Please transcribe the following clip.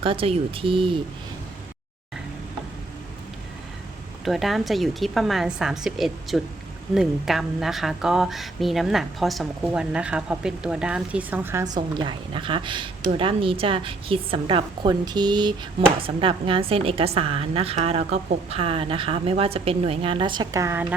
ก็จะอยู่ที่ ตัวด้ามจะอยู่ที่ประมาณ 31.1 กรัมนะคะ ก็มีน้ำหนักพอสมควรนะคะ เพราะเป็นตัวด้ามที่ค่อนข้างทรงใหญ่นะคะ ตัวด้ามนี้จะฮิตสำหรับคนที่เหมาะสำหรับงานเซ็นเอกสารนะคะ แล้วก็พกพานะคะ ไม่ว่าจะเป็นหน่วยงานราชการ